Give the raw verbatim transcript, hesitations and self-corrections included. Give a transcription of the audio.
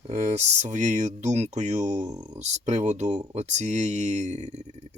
Своєю думкою з приводу оцієї.